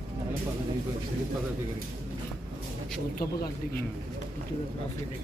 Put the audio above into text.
संस्थापक अध्यक्ष.